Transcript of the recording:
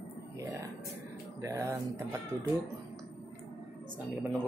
Ya, dan tempat duduk sambil menunggu.